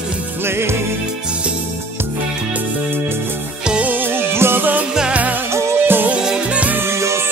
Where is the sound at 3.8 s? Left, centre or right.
Right.